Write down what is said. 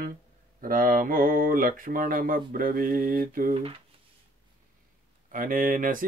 रामो लक्ष्मणमब्रवीत्। अनेन।